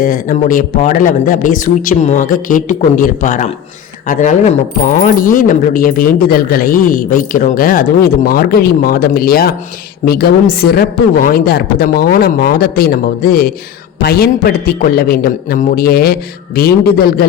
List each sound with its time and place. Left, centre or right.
0.0 s speech: left